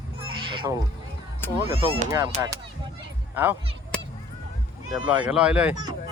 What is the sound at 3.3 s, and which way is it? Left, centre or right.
Speech, centre.